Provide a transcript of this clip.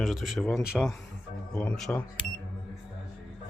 Że tu się włącza, włącza.